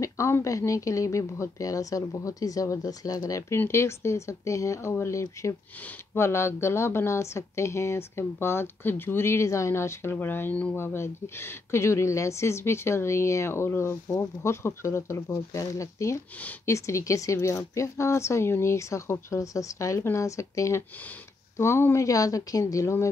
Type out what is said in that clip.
आम पहनने के लिए भी बहुत प्यारा सा और बहुत ही ज़बरदस्त लग रहा है। प्रिंटेक्स दे सकते हैं, ओवरलेप शेप वाला गला बना सकते हैं। इसके बाद खजूरी डिज़ाइन आजकल बड़ा इन हुआ है जी, खजूरी लेसेस भी चल रही है और वो बहुत खूबसूरत और बहुत प्यारी लगती है। इस तरीके से भी आप प्यारा सा यूनिक सा खूबसूरत सा स्टाइल बना सकते हैं। दुआओं में याद रखें, दिलों में।